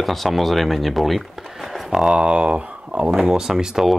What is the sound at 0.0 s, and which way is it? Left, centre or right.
Speech, centre.